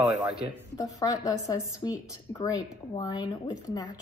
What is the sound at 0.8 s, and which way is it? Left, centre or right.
A woman's voice, centre.